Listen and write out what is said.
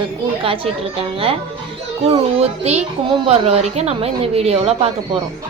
கூழ் காய்ச்சிட்டு இருக்காங்க. கூழ் ஊற்றி கும்பம் போடுற வரைக்கும் நம்ம இந்த வீடியோவில் பார்க்க போகிறோம்.